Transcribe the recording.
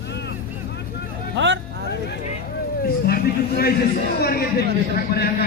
इस बार भी जो से।